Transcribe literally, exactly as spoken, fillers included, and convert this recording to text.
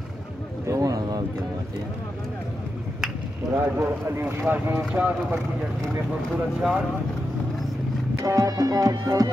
दोनों क्या बात है। राजू अली शाही चार नंबर की जर्सी में खूबसूरत शॉट।